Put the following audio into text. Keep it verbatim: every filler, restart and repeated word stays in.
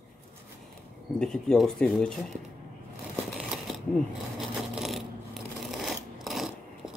দেখি কি অবস্থায় রয়েছে। হুম।